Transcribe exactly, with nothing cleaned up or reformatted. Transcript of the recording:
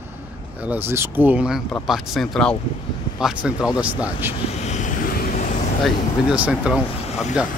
Elas escoam, né, para a parte central, parte central da cidade. Aí, Avenida Central, Avenida.